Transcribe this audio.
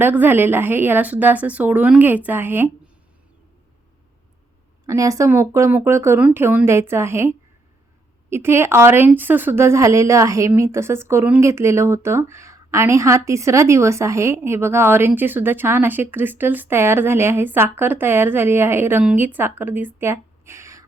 कडक झालेलं आहे. यालासुद्धा असं सोडवून घ्यायचं आहे आणि असं मोकळं मोकळं करून ठेवून द्यायचं आहे. इथे ऑरेंजचं सुद्धा झालेलं आहे, मी तसंच करून घेतलेलं होतं. आणि हा तिसरा दिवस आहे. हे बघा, ऑरेंजचे सुद्धा छान असे क्रिस्टल्स तयार झाले आहे, साखर तयार झाली आहे, रंगीत साखर दिसते आहे.